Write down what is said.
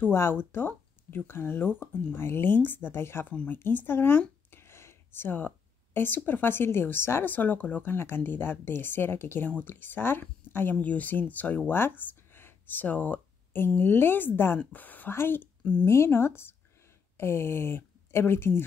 Tu Auto. You can look on my links that I have on my Instagram. So, es súper fácil de usar, solo colocan la cantidad de cera que quieran utilizar. I am using soy wax. So, in less than 5 minutes, everything is